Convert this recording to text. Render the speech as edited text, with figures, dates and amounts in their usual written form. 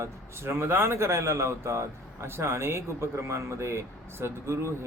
श्रमदान करायला लावतात. अशा अनेक उपक्रमांमध्ये सद्गुरू हे.